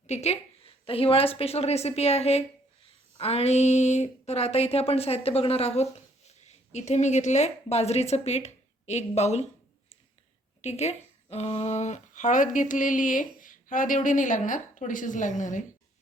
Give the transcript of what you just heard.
ठीक आहे, तर हिवाळा स्पेशल रेसिपी आहे. आणि तर आता इथे आपण साहित्य बघणार आहोत. इथे मी घेतलं आहे बाजरीचं पीठ एक बाऊल. ठीक आहे, हळद घेतलेली आहे. हळद एवढी नाही लागणार, थोडीशीच लागणार आहे.